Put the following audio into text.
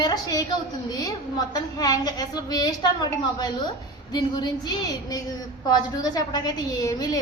షేక్ అవుతుంది మొత్తం, హ్యాంగ్, అసలు వేస్ట్ అనమాట ఈ మొబైల్. దీని గురించి నీకు పాజిటివ్గా చెప్పడానికి అయితే ఏమీ లేవు.